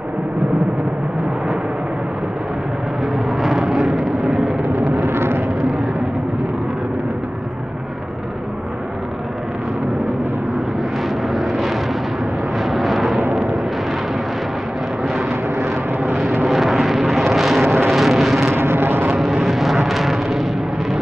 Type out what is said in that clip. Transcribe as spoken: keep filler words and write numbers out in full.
(no speech)